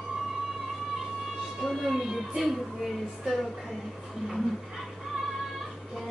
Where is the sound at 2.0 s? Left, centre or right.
Centre.